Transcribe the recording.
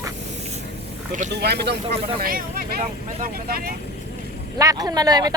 เปิดประตูไว้ไม่ต้องเข้าไปข้างใน ไม่ต้องไม่ต้องไม่ต้อง ลากขึ้นมาเลยไม่